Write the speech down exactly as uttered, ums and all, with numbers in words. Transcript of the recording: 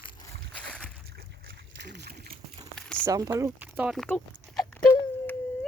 สองพ่อลูกตอนกุ๊ก